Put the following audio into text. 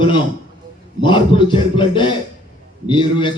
మార్పులు చేర్పులు అంటే మీరు.